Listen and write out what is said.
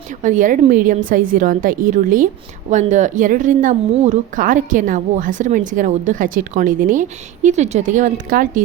ಒಂದು 2 medium size ಇರೋವಂಥ ಈರುಳ್ಳಿ, ಒಂದು 2ರಿಂದ 3 ಖಾರಕ್ಕೆ ನಾವು ಹಸಿರು ಮೆಣಸಿನಕಾಯಿನ ಉದ್ದಕ್ಕೆ ಹಚ್ಚಿಟ್ಕೊಂಡಿದ್ದೀನಿ. ಇದ್ರ ಜೊತೆಗೆ ಒಂದು 1/4 ಟೀ.